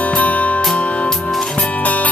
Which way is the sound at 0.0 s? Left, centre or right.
Left.